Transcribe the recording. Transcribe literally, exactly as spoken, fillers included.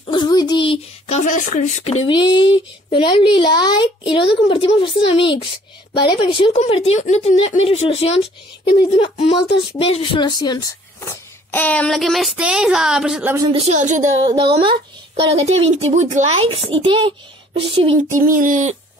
Us vull dir que us heu de subscriure, donar-li like i l'heu de compartir amb els vostres amics, vale? Perquè si no el compartiu no tindrà més visualitzacions i hem de donar moltes més visualitzacions. Eh, la que més té és la, la presentació del joc de, de goma, que, que té vint-i-vuit likes i té, no sé si vint mil.